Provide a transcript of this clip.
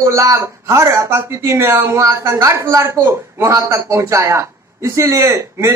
लाभ हर परिस्थिति में हम वहाँ संघर्ष लड़ को वहां तक पहुंचाया। इसीलिए।